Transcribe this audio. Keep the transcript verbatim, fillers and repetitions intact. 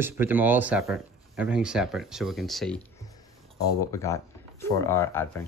Just put them all separate, everything separate, so we can see all what we got for our advent.